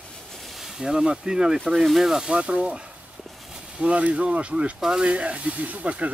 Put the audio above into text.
E alla mattina alle 3:30, 4, con la risola sulle spalle, di più su per casa.